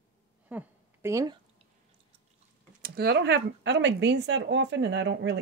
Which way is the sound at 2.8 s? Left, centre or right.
Right.